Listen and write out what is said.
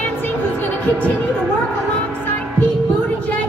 Lansing, who's going to continue to work alongside Pete Buttigieg.